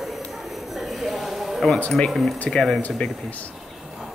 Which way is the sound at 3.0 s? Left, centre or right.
Left.